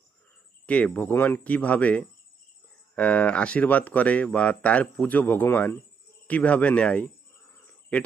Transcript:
কে ভগবান কিভাবে আশীর্বাদ করে বা তার পুজো ভগবান কিভাবে নেয়। এটা।